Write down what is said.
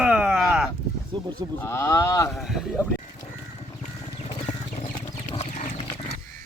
Super super. அப்படி அப்படி.